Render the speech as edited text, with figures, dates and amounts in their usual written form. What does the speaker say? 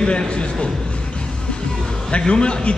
Werk soos volg. Ek noem 'n.